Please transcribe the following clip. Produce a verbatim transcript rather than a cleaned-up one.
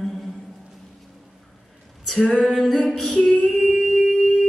Turn the key.